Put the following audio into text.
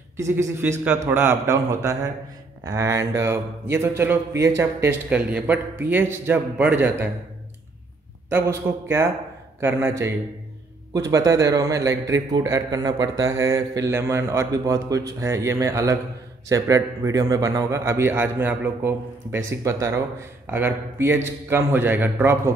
किसी किसी फिश का थोड़ा अप डाउन होता है। एंड ये तो चलो पीएच आप टेस्ट कर लिए, बट पीएच जब बढ़ जाता है तब उसको क्या करना चाहिए कुछ बता दे रहा हूँ मैं। Like drift wood add करना पड़ता है, फिर लेमन और भी बहुत कुछ है, ये मैं अलग सेपरेट वीडियो में बनाऊंगा। अभी आज मैं आप लोग को बेसिक बता रहा हूँ। अगर पीएच कम हो जाएगा, ड्रॉप हो।